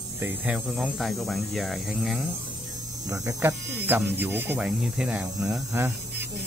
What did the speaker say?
Tùy theo cái ngón tay của bạn dài hay ngắn và cái cách cầm dũa của bạn như thế nào nữa ha.